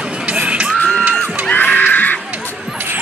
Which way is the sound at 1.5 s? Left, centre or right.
Left.